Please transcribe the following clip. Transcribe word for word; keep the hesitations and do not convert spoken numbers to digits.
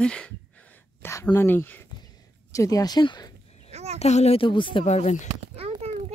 ধারণা নেই, যদি আসেন তাহলে হয়তো বুঝতে পারবেন।